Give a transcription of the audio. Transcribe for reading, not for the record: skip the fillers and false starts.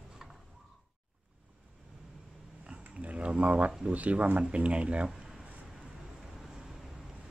เดี๋ยวเรามาวัดดูซิว่ามันเป็นไงแล้ว